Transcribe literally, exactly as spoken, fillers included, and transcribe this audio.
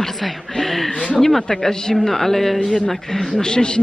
Zamarzają. Nie ma tak aż zimno, ale jednak na szczęście.